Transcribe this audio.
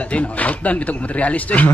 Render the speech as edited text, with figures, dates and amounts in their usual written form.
Din, oh, dan bitong materialis to.